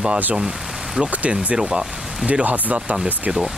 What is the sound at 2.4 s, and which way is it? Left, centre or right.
Speech, right.